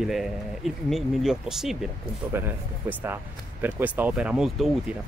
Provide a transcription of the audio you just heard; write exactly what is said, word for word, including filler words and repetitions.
Il, il miglior possibile appunto per, per questa, per questa opera molto utile.